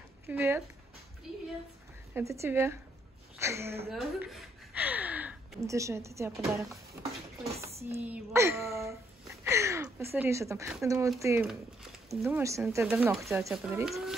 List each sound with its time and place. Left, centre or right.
0.3 s speech: centre
2.1 s a woman's voice: centre
8.0 s speech: centre